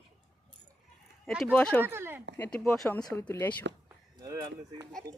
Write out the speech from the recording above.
এটি বসো, এটি বসো, আমি ছবি তুলে আইসো।